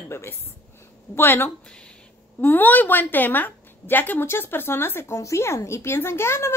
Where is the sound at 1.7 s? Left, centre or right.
Centre.